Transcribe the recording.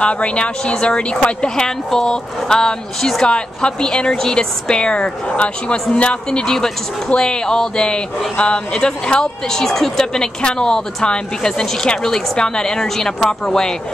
Right now she's already quite the handful. She's got puppy energy to spare. She wants nothing to do but just play all day. It doesn't help that she's cooped up in a kennel all the time, because then she can't really expound that energy in a proper way.